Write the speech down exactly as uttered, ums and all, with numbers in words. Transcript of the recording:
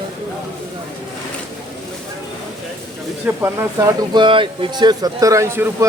एकशे पन्नास साठ रुपये, एकशे सत्तर ऐंशी रुपये.